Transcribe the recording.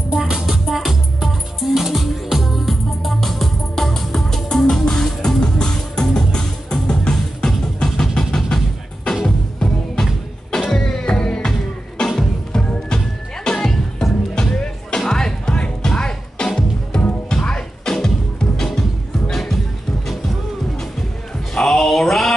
All right.